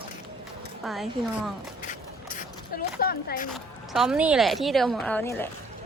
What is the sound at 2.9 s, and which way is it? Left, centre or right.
Speech, left.